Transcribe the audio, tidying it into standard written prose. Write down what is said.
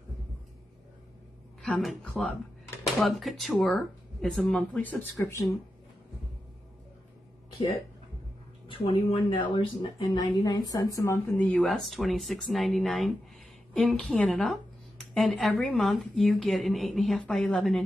Comment Club. Club Couture is a monthly subscription kit, $21.99 a month in the US, $26.99 in Canada. And every month you get an 8.5 by 11 inch.